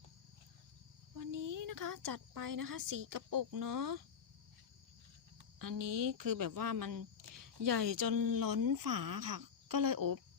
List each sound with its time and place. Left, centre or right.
1.1 s a woman's voice: right
5.5 s speech: right